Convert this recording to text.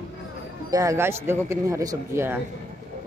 क्या है गाइस, देखो कितनी हरी सब्जियां हैं।